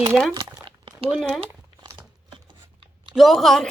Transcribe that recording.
Diyeceğim. Bu ne? Yok.